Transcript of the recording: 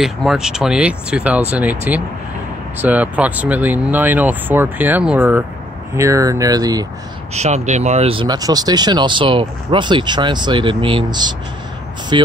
March 28th, 2018. It's approximately 9:04 p.m. We're here near the Champ de Mars metro station. Also, roughly translated means field.